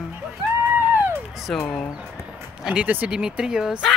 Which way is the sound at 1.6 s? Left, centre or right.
Centre.